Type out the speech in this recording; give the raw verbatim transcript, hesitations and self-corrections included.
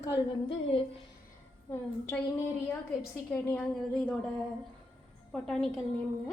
கால் வந்து ட்ரைனேரியா கெப்சிகேனியாங்கிறது இதோட பொட்டானிக்கல் நேமுங்க.